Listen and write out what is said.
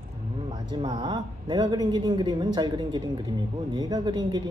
마지막, 내가 그린 기린 그림은 잘 그린 기린 그림이고 네가 그린 기린